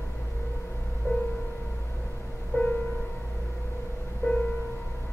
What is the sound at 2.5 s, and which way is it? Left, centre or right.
Music, left.